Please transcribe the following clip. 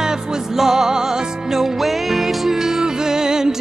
Was lost, no way to.